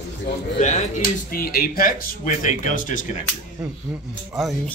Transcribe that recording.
That is the Apex with a ghost disconnector. I ain't even